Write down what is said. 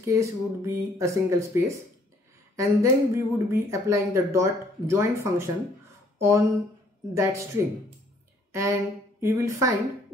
Case would be a single space, and then we would be applying the dot join function on that string, and you will find